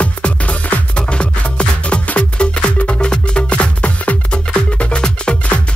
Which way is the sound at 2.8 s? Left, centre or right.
Left.